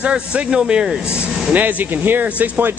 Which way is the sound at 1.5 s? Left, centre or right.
Right.